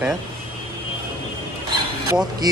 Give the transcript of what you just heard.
हैं। बहुत।